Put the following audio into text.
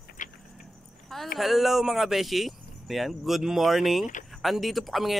Hello. Hello mga beshi. Ayan, good morning. Andito po kami ngayon.